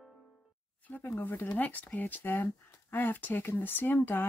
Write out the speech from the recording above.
Flipping over to the next page then, I have taken the same die.